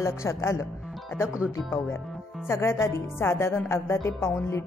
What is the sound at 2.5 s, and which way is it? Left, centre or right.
A woman's voice, left.